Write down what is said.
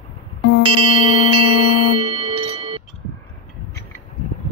(no speech)